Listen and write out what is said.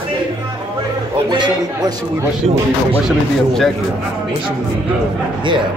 Or what should we be doing? What should be the objective? What should we be doing? Yeah.